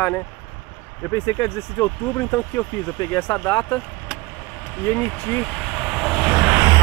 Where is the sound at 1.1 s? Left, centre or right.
Left.